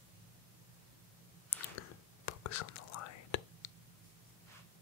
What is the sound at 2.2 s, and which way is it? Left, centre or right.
Whispering, left.